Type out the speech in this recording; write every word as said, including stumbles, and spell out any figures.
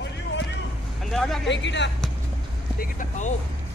अंदर आ गया। Take it, take it. आओ।